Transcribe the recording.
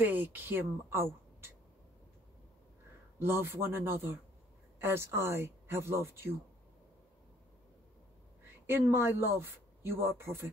Bake him out. Love one another as I have loved you. In my love you are perfect.